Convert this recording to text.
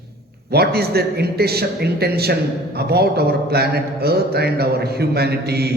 What is their intention about our planet Earth and our humanity?